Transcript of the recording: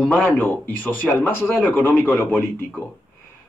Humano y social, más allá de lo económico o lo político.